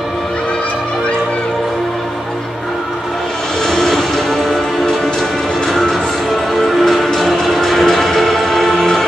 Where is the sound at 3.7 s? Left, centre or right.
Centre.